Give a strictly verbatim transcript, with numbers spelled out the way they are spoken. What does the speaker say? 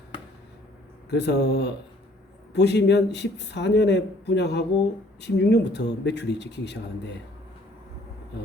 그래서 보시면 십사 년에 분양하고 십육 년부터 매출이 찍히기 시작하는데.